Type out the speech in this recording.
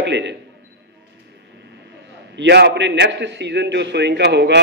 ले जाए, या अपने नेक्स्ट सीजन जो सोइंग का होगा।